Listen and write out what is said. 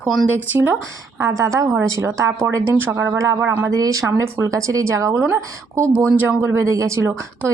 Phone দেখছিল আর দাদা ঘরে ছিল। তারপরের দিন সকালবেলা আবার আমাদের এই সামনে ফুল গাছের এই জায়গাগুলো না খুব বন জঙ্গল বেঁধে গেছিলো, তো।